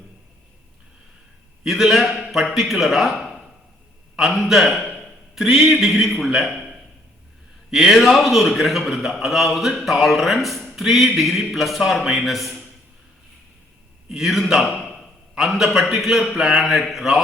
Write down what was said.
இதுல பர்டிகுலரா அந்த 3 டிகிரிக்குள்ள ஏதாவது ஒரு கிரகம் இருந்தா, அதாவது tolerance 3 degree plus or minus இருந்தால் அந்த பர்டிகுலர் பிளானட்.